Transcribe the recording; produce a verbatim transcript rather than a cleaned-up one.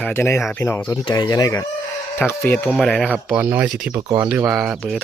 ถ้าจะได้หาพี่น้องสนใจจะได้ก็ ทักเฟซผมมาได้นะครับปอนน้อยสิทธิปกรณ์หรือว่าเบอร์